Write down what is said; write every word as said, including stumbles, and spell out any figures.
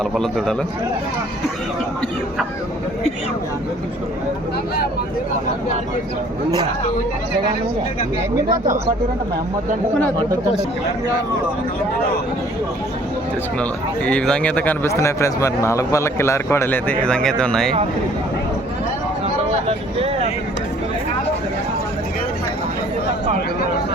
పళ్ళ దూడలు. తీసుకున్న ఈ విధంగా అయితే కనిపిస్తున్నాయి ఫ్రెండ్స్. మరి నాలుగు పళ్ళ కిలారి కోడలు అయితే ఈ విధంగా అయితే ఉన్నాయి.